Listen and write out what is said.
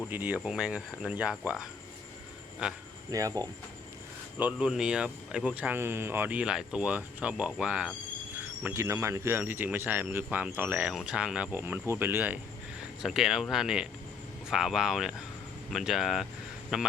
พูดดีๆกับพวกแม่งอันนั้นยากกว่า อ่ะเนี่ยครับผม รถรุ่นนี้ครับไอ้พวกช่างออดี้หลายตัวชอบบอกว่า มันกินน้ำมันเครื่องที่จริงไม่ใช่ มันคือความตอแหลของช่างนะครับผมมันพูดไปเรื่อย สังเกตนะทุกท่านเนี่ย ฝาวาล์วเนี่ย มันจะน้ำมัน